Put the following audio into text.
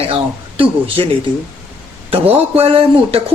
အောင်သူ့ကိုရစ်နေသူသဘောကွဲလွဲမှုတစ်ခု။